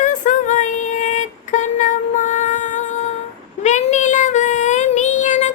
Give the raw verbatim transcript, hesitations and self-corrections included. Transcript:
சுவையே கண்ணம்மா. வெண்ணிலவு நீ.